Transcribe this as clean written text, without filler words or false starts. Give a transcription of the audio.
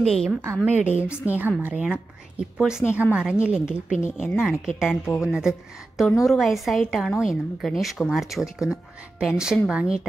അമ്മയുടെയും സ്നേഹം അറിയണം. ഇപ്പോൾ സ്നേഹം അറിഞ്ഞില്ലെങ്കിൽ പിന്നെ എന്നാണ് കിട്ടാൻ പോകുന്നത്? 90 വയസ്സായിട്ടാണോ എന്നും ഗണേഷ് കുമാർ ചോദിക്കുന്നു. പെൻഷൻ വാങ്ങിയിട്ടാണോ?